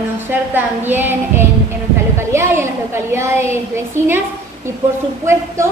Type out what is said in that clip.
Conocer también en nuestra localidad y en las localidades vecinas y por supuesto.